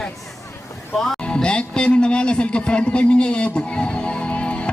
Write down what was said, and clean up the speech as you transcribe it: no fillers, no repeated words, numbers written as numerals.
Back pain ఉన్న వాళ్ళు అసలు ఫ్రంట్ బెండింగ్ చేయొద్దు.